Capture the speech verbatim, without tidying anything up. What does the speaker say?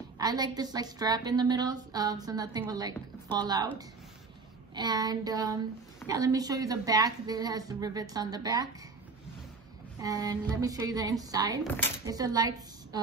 I like this like strap in the middle, um, so nothing will like fall out. And um, yeah, let me show you the back. It has the rivets on the back. And let me show you the inside. It's a light uh,